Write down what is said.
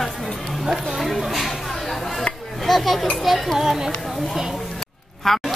Look, I can still color my phone case. How?